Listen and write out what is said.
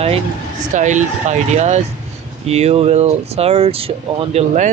Style ideas you will search on the.